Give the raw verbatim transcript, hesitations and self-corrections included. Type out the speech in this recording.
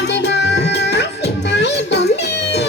ಸಿಪಾಯಿ ಬೊಂಬೆ.